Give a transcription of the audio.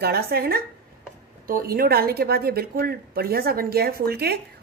गाढ़ा सा है ना, तो इनो डालने के बाद ये बिल्कुल बढ़िया सा बन गया है फूल के।